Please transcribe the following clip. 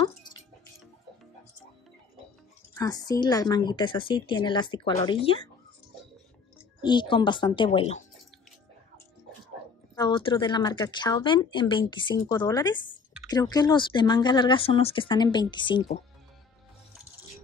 Así, la manguita es así, tiene elástico a la orilla y con bastante vuelo. Otro de la marca Calvin en $25. Creo que los de manga larga son los que están en 25.